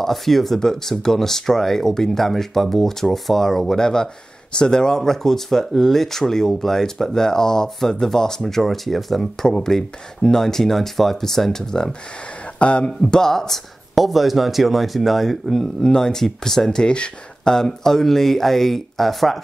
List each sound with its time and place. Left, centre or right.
0.0 s speech: centre
9.5 s speech: centre
12.5 s speech: left
13.0 s speech: centre
13.9 s speech: centre
15.8 s speech: centre